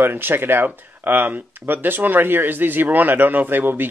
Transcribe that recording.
Go ahead and check it out. But this one right here is the zebra one. I don't know if they will be